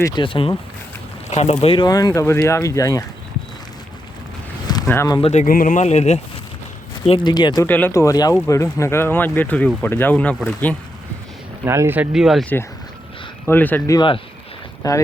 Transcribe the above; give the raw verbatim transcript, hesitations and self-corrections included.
સ્ટેશનનું ખાડો ભર્યો હોય ને તો બધી આવી જાય અહીંયા. ને આમાં બધે ઘુમર માલે છે. એક જગ્યાએ તૂટેલ હતું, વળી આવવું પડ્યું, નકર આમાં જ બેઠું રહેવું પડે, જવું ના પડે ક્યાંય. ને આલી સાઈડ દિવાલ છે, ઓલી સાઈડ દિવાલ.